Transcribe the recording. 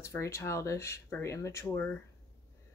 It's very childish, very immature.